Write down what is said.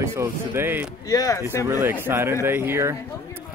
So today is a really exciting day here.